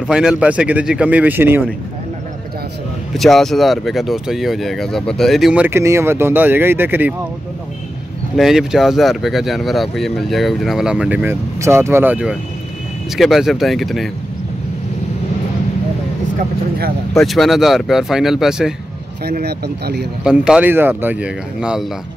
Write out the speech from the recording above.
Final पैसे कितने जी? कमी बेशी नहीं होनी? 50,000 रुपये का दोस्तों ये हो जाएगा। ज़बरदस्त। ਇਹਦੀ ਉਮਰ ਕਿੰਨੀ है? दोंदा हो जाएगा इधर करीब। लें जी, 50,000 रुपये का जानवर आपको ये मिल जाएगा गुजरांवाला मंडी में। साथ वाला जो है, इसके पैसे बताएं कितने हैं? इसका 55,000। 55,000 रुपये। और फाइनल पैसे? फाइनल है 45,000। 45,000 का हो जाएगा नाल का।